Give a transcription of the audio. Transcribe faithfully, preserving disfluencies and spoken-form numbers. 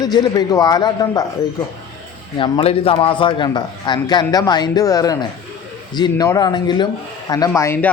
ചെല്ലു, പോയിക്കോ, വാലാട്ടണ്ട, പോയിക്കോ. നമ്മളൊരു തമാസാക്കണ്ട. എനിക്ക് എന്റെ മൈൻഡ് വേറെയാണ്. ഇജ്ജ് എന്നോടാണെങ്കിലും എന്റെ മൈൻഡ്.